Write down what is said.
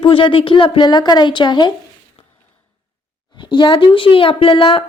पूजा देखील आपल्याला करायची आहे. या दिवशी आपल्याला.